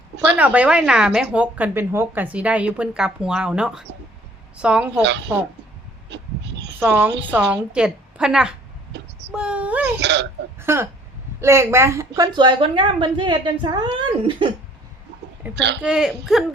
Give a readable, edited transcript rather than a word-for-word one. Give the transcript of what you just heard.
เพิ่นเอาไปไว้หน้าแม่หกคันเป็นหกก็สิได้อยู่เพิ่นกลับหัวเอาเนาะ266 227พะนะ เบ้ย เลขแหมคนสวยคนงามเพิ่นคือเฮ็ดจังซั่น เพิ่นคือขึ้น